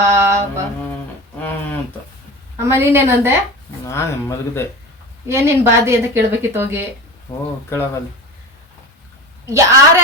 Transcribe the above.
ಅಂತ. ಅಮ್ಮ, ನೀನೇನಂದೆ? ನಾನು ಮಲಗಿದೆ. ಏನ್ ನಿನ್ ಬಾಧೆ ಅಂತ ಕೇಳ್ಬೇಕಿತ್ತು ಹೋಗಿ. ಓ, ಕೇಳಾಗಲ್ಲ. ಯಾರ?